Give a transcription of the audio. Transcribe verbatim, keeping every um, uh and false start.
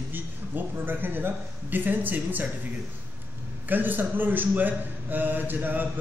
की, वो प्रोडक्ट है जनाब defence saving certificate. कल जो सर्कुलर इशू है जनाब।